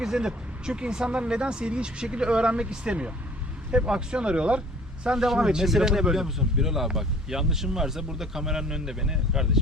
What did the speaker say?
İzlenir. Çünkü insanlar nedense ilginç bir şekilde öğrenmek istemiyor. Hep aksiyon arıyorlar. Sen devam et şimdi. Lafını Mesele ne biliyor böldüm. musun? Birol abi bak, yanlışım varsa burada kameranın önünde beni kardeşim.